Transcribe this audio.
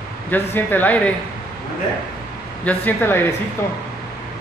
Ya se siente el aire. ¿Mande? Ya se siente el airecito.